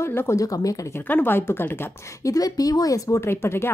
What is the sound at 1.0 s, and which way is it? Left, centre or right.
Speech, left.